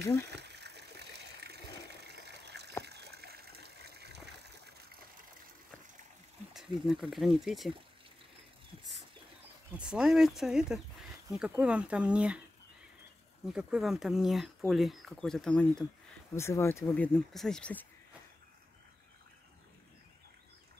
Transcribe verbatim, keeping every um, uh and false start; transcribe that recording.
Вот видно, как гранит, видите, отслаивается. Это никакой вам там не, никакой вам там не поле какой-то там, они там вызывают его бедным. Посмотрите, посмотрите.